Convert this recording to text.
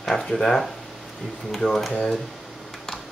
After that, you can go ahead.